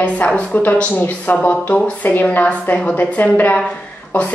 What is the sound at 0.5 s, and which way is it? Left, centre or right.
Speech, left.